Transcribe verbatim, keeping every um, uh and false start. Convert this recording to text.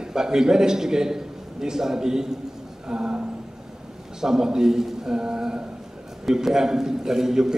But we managed to get, these are the uh, some of the uh, U P M dari U P.